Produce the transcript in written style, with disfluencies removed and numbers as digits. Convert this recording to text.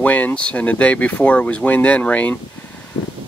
Winds, and the day before it was wind and rain.